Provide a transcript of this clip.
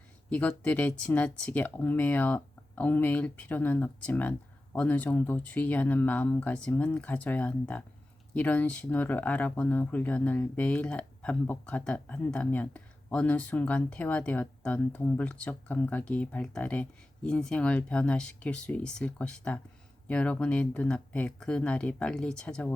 이것들에 지나치게 얽매일 필요는 없지만 어느 정도 주의하는 마음가짐은 가져야 한다. 이런 신호를 알아보는 훈련을 매일 반복한다면 어느 순간 퇴화되었던 동물적 감각이 발달해 인생을 변화시킬 수 있을 것이다. 여러분의 눈앞에 그 날이 빨리 찾아오.